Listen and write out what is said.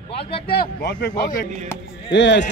Ball back.